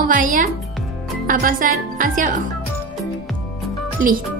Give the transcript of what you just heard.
Vaya a pasar hacia abajo. Listo.